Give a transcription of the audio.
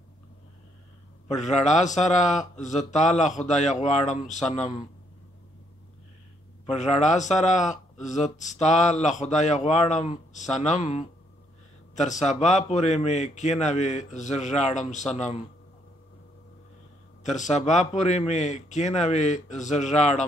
په ژړا سره زه تا له خدایه غواړم صنم، په ژړا سره زه ستا له خدایه غواړم صنم، تر سبا پورې مې کینوې زه ژاړم صنم، تر سبا پورې مې کینوې زه ژاړم.